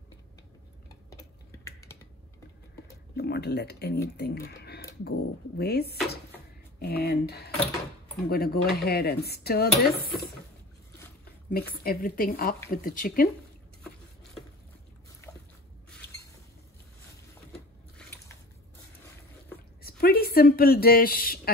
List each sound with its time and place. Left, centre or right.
1.1 s typing: centre
3.2 s speech: left
11.5 s speech: left
17.9 s a sound: centre
19.8 s speech: left